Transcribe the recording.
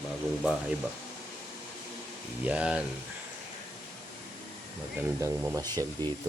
Bagong bahay ba? Yan. Magandang mamasyal dito.